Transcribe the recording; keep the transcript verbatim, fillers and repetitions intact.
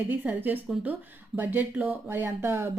సరి చేసుకుంటూ బడ్జెట్లో మరి అంత.